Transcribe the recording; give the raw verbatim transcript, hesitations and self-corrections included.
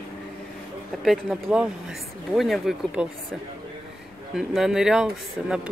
Опять наплавалась. Боня выкупался. Нанырялся, наплавался.